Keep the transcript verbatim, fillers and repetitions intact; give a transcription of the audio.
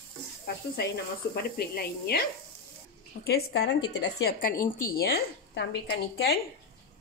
Lepas tu saya nak masuk pada plate lain ya. Okey, sekarang kita dah siapkan inti ya. Kita ambilkan ikan.